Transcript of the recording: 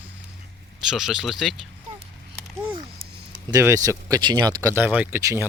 Що, щось летить? Дивися, каченятка, давай каченятка.